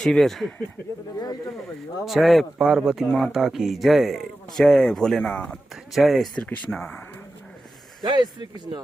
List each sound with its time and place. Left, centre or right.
0.0 s speech: centre
2.0 s speech: centre
5.9 s speech: centre
6.3 s speech: centre
8.0 s speech: right